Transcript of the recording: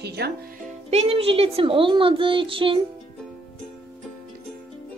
Benim jiletim olmadığı için.